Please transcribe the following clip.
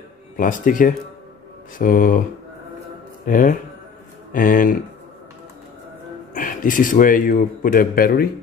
Plastic here. So there, and this is where you put a battery.